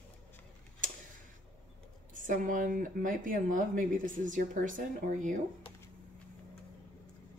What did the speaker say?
Someone might be in love. Maybe this is your person or you.